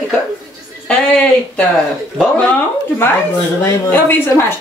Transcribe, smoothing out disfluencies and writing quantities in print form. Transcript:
Eita! Bom, né? Bom demais. Eu vi isso mais.